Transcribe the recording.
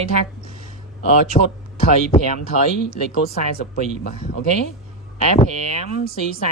ថាឈុតត្រី5ត្រីលេខកូដ42បាទ។ OK F5 C.